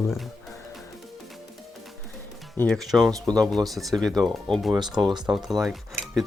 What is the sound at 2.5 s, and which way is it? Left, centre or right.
Speech, centre.